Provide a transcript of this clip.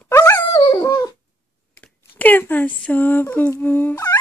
¿Qué pasó, Bubu?